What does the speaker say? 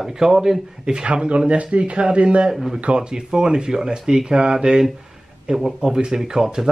Recording. If you haven't got an SD card in there, it will record to your phone. If you've got an SD card in, it will obviously record to